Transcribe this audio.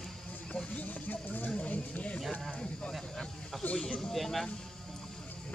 អាពុយទាញមក។